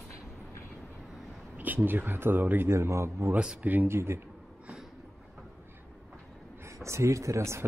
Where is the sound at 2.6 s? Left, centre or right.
Right.